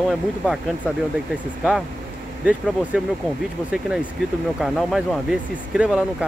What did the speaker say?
Então é muito bacana saber onde é que tá esses carros. Deixo para você o meu convite, você que não é inscrito no meu canal, mais uma vez, se inscreva lá no canal.